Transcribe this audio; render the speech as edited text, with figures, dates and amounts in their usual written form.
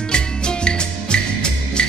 (no speech)